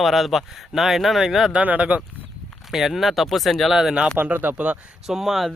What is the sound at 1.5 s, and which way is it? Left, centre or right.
Speech, right.